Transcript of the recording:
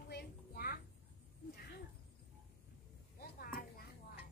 Dạ. Để coi.